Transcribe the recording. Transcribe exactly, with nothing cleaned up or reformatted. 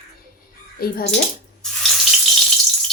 এইভাবে।